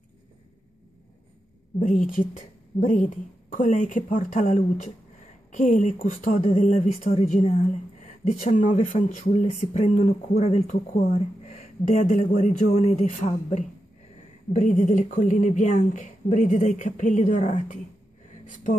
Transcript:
Brigid, Bridi, colei che porta la luce, Chele, custode della vista originale, 19 fanciulle si prendono cura del tuo cuore, dea della guarigione e dei fabbri. Bridi delle colline bianche, Bridi dai capelli dorati.